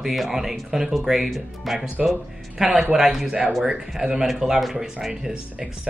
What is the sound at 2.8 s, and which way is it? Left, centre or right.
Speech, centre.